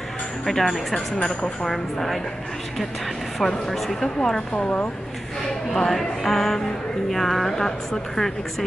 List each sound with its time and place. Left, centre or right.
0.5 s a woman's voice: centre
1.1 s speech: centre
3.6 s speech: centre
4.6 s a woman's voice: left
5.5 s a woman's voice: centre